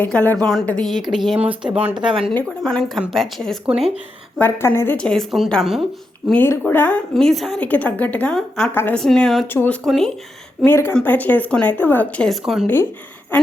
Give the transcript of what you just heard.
ఏ colour బాగుంటుంది, ఇక్కడ ఏమొస్తే బాగుంటుంది, అవన్నీ కూడా మనం కంపేర్ చేసుకుని వర్క్ అనేది చేసుకుంటాము. మీరు కూడా మీ శారీకి తగ్గట్టుగా ఆ కలర్స్ని చూసుకుని మీరు కంపేర్ చేసుకుని అయితే వర్క్ చేసుకోండి. అండ్.